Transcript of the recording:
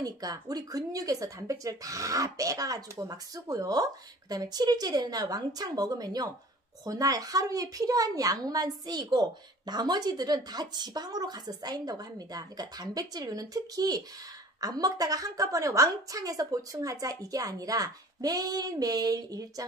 그러니까 우리 근육에서 단백질을 다 빼가가지고 막 쓰고요. 그 다음에 7일째 되는 날 왕창 먹으면요, 그날 하루에 필요한 양만 쓰이고 나머지들은 다 지방으로 가서 쌓인다고 합니다. 그러니까 단백질류는 특히 안 먹다가 한꺼번에 왕창 해서 보충하자 이게 아니라 매일매일 일정.